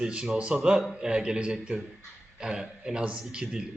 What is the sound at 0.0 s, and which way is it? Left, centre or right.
A man's voice, centre.